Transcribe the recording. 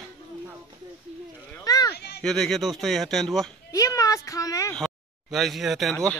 ये देखिए दोस्तों, ये है तेंदुआ। ये मांस खाम है। हाँ गाइस, ये है तेंदुआ।